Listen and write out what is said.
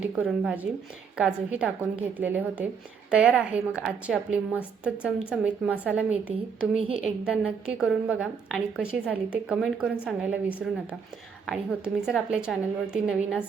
करून भाजी काजूही टाकून घेतलेले होते. तयार आहे मग आजची आपली मस्त चमचमीत मसाला मेथी. तुम्हीही एकदा नक्की करून बघा आणि कशी झाली ते कमेंट करून सांगायला विसरू नका. आणि हो, तुम्ही जर आपल्या चॅनलवरती नवीन असाल.